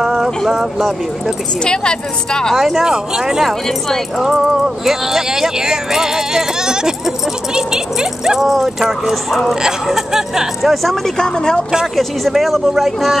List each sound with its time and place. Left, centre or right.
0.0 s clip-clop: centre
0.5 s speech: centre
1.6 s a woman's voice: centre
2.5 s speech: centre
10.6 s speech: centre
11.1 s a woman's voice: centre
11.8 s speech: centre